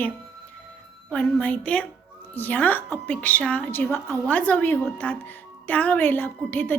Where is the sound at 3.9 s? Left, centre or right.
Left.